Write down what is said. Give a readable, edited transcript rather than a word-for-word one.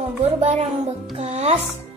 Mengubur barang bekas.